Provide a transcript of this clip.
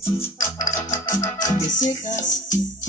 Qué cejas.